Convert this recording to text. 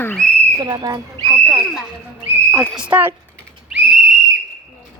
Sıra ben. Arkadaşlar.